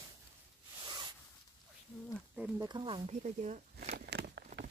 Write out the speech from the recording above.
เต็มเลยข้างหลังพี่ก็เยอะ